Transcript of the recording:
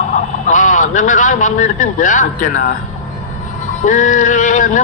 నిన్న కాదు మొన్న ఇడిచింది. ఓకేనా? ఈ.